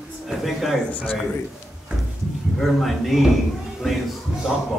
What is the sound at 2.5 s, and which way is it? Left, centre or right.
Speech, centre.